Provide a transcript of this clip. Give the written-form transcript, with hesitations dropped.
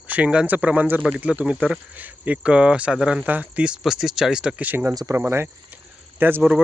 शेंगांचं प्रमाण जर बघितलं तुम्ही तर एक साधारणतः 30, 35, 40% शेंगांचं प्रमाण आहे. त्याचबरोबर.